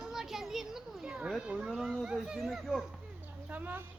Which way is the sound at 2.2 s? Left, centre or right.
Centre.